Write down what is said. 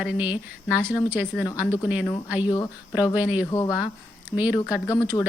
వారిని నాశనము చేసెదను. అందుకు నేను, అయ్యో ప్రభువైన యెహోవా, మీరు ఖడ్గము చూడ.